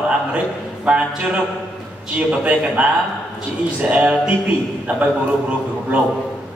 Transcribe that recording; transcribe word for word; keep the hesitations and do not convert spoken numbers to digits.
អាមេរិកបានជ្រើសរើសជាប្រទេសកណ្ដាលជាអ៊ីស្រាអែលទីពីរដើម្បីបង្រួបបង្រួមពិភពលោក។